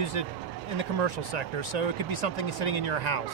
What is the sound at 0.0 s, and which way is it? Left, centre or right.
Speech, right.